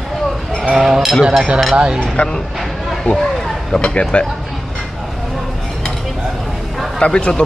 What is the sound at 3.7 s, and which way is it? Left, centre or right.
Speech, centre.